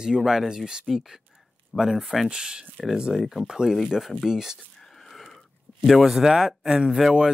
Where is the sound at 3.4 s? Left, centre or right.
Centre.